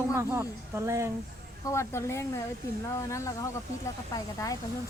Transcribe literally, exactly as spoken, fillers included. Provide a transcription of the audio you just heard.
ลงมาฮอดตอนแรง เพราะว่าตอนแรกเลยไอ้ติ่มเราอันนั้นเราก็เขาก็ปิดแล้วก็ไปก็ได้ไปเฮือน.